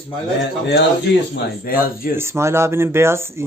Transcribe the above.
Beyazcı İsmail, beyazcı. İsmail abinin beyaz.